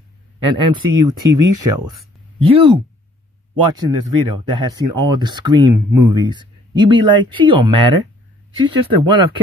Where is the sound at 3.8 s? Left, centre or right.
Right.